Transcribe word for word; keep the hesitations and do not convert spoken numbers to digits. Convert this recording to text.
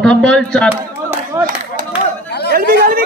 প্রথম বল চার।